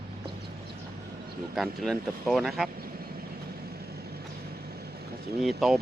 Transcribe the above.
อยู่การเจริญเติบโตนะครับ ก็จะมีโต